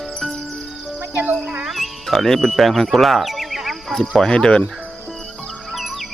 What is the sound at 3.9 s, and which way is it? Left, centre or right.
Speech, centre.